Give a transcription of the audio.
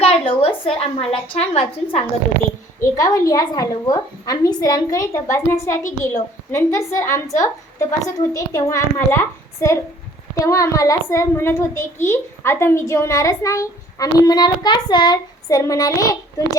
काढलं व सर आम्हाला छान वाचून सांगत होते. एकावर लिहा झालं व आम्ही सरांकडे तपासण्यासाठी गेलो. नंतर सर आमचं तपासत होते, तेव्हा आम्हाला सर म्हणत होते की आता मी जेवणारच नाही. आम्ही म्हणालो, का सर? सर म्हणाले, तुमच्या.